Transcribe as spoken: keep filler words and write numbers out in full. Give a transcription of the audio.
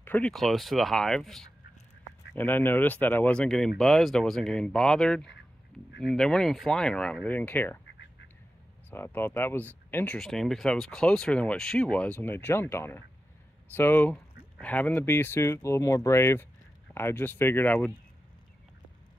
Pretty close to the hives, and I noticed that I wasn't getting buzzed, I wasn't getting bothered. They weren't even flying around me, they didn't care. So I thought that was interesting because I was closer than what she was when they jumped on her. So having the bee suit, a little more brave, I just figured I would